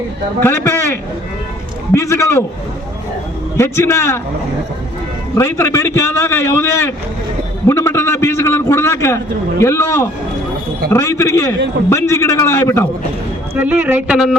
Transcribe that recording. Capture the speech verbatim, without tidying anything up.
ಕಳಪೆ ಬೀಜಗಳು ಹೆಚ್ಚಿನ ರೈತರ ಬೇಡಿಕೆ ಆದಾಗ ಯಾವುದೇ ಗುಣಮಟ್ಟದ ಬೀಜಗಳನ್ನು ಕೊಡದಾಗ ಎಲ್ಲೋ ರೈತರಿಗೆ ಬಂಜಿ ಗಿಡಗಳಾಗ್ಬಿಟ್ಟವು. ರೈತನನ್ನು.